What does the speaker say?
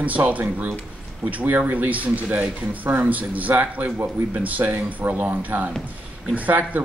Consulting Group, which we are releasing today, confirms exactly what we've been saying for a long time. In fact, the